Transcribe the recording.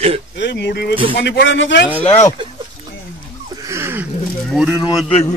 এই মুড়ির মধ্যে পানি পড়ে না। মুড়ির মধ্যে।